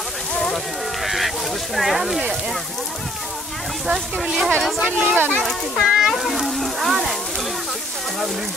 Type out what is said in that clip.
Sådan der, ja. Så skal vi lige have, det skal lige være den rigtige. Sådan.